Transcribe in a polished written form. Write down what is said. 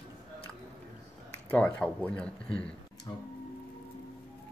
作為頭盤咁，嗯。好。